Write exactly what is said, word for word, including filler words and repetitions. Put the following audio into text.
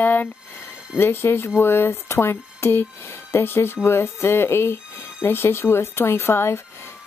This is worth twenty. This is worth thirty. This is worth twenty-five.